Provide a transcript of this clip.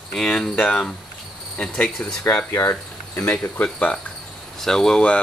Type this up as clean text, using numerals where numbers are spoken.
and take to the scrapyard and make a quick buck. So we'll